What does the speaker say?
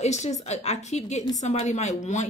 It's just, I keep getting somebody might want